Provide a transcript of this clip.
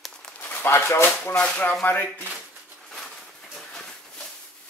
Pača oko naša amaretti.